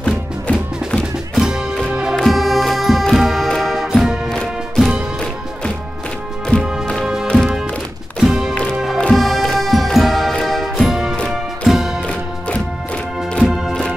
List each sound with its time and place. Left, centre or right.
0.0 s music: centre
1.3 s music: centre
6.6 s music: centre
12.1 s music: centre
13.5 s music: centre